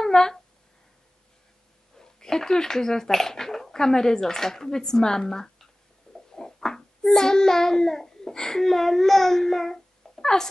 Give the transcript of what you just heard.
Mama. Kwiatuszku zostaw. Kamery zostaw. Powiedz mama. Mama. Mama. A.